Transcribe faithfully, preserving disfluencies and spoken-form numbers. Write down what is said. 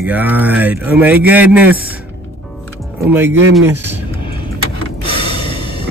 God. Oh my goodness. Oh my goodness.